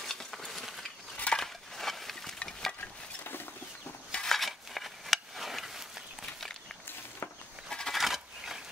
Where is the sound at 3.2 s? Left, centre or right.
Left.